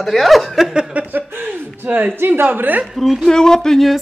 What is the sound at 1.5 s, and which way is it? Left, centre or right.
A woman's voice, right.